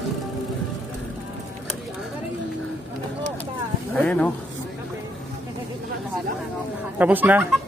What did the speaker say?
Ayan oh. Tapos na.